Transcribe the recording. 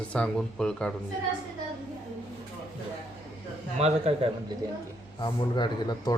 सांगून पळ काढून गेले. माझं काय काय म्हटले ते आणखी? अमोल गाडगेला.